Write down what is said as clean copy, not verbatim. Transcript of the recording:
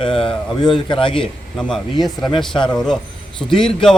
ಅಭಿಯೋಜಕರಾಗಿ ನಮ್ಮ VS Ramesh sir ಅವರು ಸುದೀರ್ಘ.